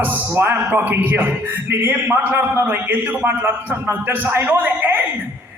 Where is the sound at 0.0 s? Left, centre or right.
Right.